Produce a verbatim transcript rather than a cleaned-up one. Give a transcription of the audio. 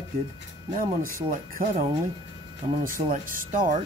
Now I'm gonna select cut only. I'm gonna select start.